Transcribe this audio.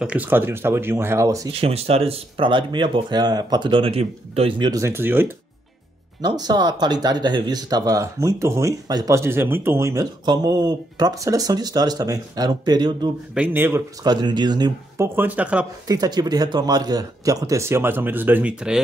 Que os quadrinhos estavam de R$1 assim, tinham histórias pra lá de meia boca. É a Pato Donald de 2208. Não só a qualidade da revista estava muito ruim, mas eu posso dizer muito ruim mesmo, como a própria seleção de histórias também. Era um período bem negro para os quadrinhos Disney, um pouco antes daquela tentativa de retomada que aconteceu mais ou menos em 2003.